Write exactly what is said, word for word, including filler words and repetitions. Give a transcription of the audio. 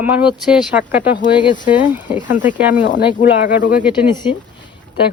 আমার হচ্ছে শাক কাটা হয়ে গেছে। এখান থেকে আমি অনেকগুলো আগা ডোগা কেটে নিছি। তো।